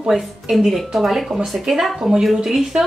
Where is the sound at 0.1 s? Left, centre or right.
Centre.